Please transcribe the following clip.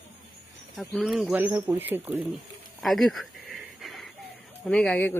আর কোনোদিন গোয়াল ঘর পরিষ্কার করিনি, আগে অনেক আগে।